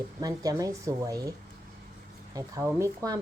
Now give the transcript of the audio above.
มันจะไม่สวย ให้เขามีความ